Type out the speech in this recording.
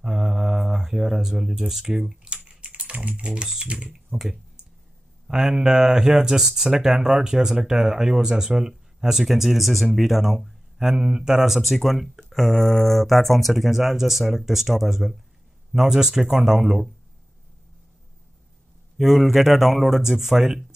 Here as well, you just give Composio. Okay, and here just select Android, here select iOS as well. As you can see, this is in beta now, and there are subsequent platforms that you can say. I'll just select desktop as well. Now just click on download. You will get a downloaded zip file.